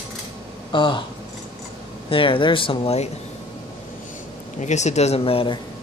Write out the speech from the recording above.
Oh, there's some light. I guess it doesn't matter.